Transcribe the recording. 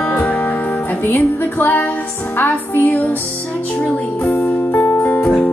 At the end of the class, I feel such relief.